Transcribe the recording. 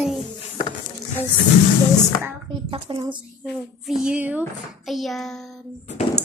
Guys, pakita ko lang sa inyo view. Ayan.